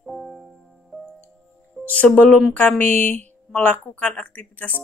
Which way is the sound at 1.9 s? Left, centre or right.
Left.